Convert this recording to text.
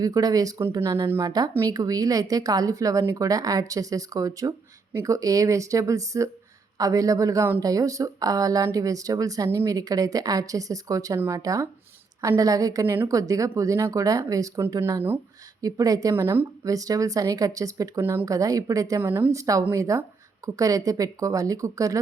ఇవి కూడా వేసుకుంటున్నాను అనమాట. మీకు వీలైతే కాలీఫ్లవర్ని కూడా యాడ్ చేసేసుకోవచ్చు. మీకు ఏ వెజిటేబుల్స్ అవైలబుల్గా ఉంటాయో సో అలాంటి వెజిటేబుల్స్ అన్నీ మీరు ఇక్కడైతే యాడ్ చేసేసుకోవచ్చు అనమాట. అండ్ అలాగే ఇక్కడ నేను కొద్దిగా పుదీనా కూడా వేసుకుంటున్నాను. ఇప్పుడైతే మనం వెజిటేబుల్స్ అన్నీ కట్ చేసి పెట్టుకున్నాం కదా, ఇప్పుడైతే మనం స్టవ్ మీద కుక్కర్ అయితే పెట్టుకోవాలి. కుక్కర్లో.